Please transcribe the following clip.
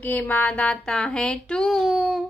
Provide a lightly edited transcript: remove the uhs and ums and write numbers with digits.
के बाद आता है 2।